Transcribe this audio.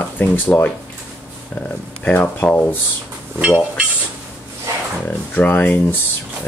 Things like power poles, rocks, drains.